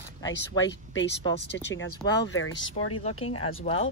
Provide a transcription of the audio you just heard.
Nice white baseball stitching as well, very sporty looking as well.